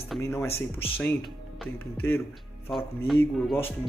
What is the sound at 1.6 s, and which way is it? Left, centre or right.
Speech, centre.